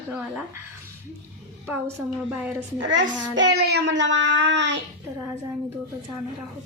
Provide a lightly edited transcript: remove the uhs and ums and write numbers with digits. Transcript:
मला पावसामुळे बाहेरच निघता नाही आलं. रस प्यायला या म्हणला माय. तर आज आम्ही दोघं जाणार आहोत.